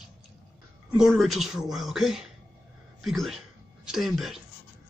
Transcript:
I'm going to Rachel's for a while, okay? Be good. Stay in bed.